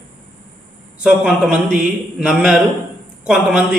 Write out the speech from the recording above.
So కొంతమంది నమ్మారు, కొంతమంది.